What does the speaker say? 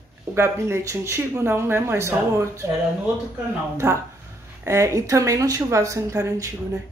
O gabinete antigo não, né, mãe? Só o outro. Era no outro canal. Tá. É, e também não tinha o vaso sanitário antigo, né?